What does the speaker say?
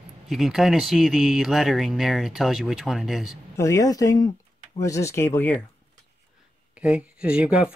You can kind of see the lettering there. It tells you which one it is. So the other thing was this cable here. Okay, because you've got